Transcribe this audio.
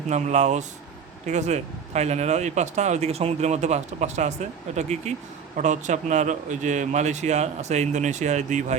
Vietnam, Laos, ঠিক আছে, Thailand, এরা এই পাঁচটা। আর ওইদিকে সমুদ্রের মধ্যে পাঁচটা আছে। ওটা কী কী? ওটা হচ্ছে আপনার ওই যে মালয়েশিয়া আছে, ইন্দোনেশিয়া, এই দুই ভাই।